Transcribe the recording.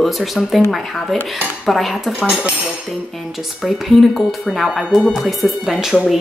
Or something might have it, but I had to find a gold thing and just spray paint it gold for now. I will replace this eventually.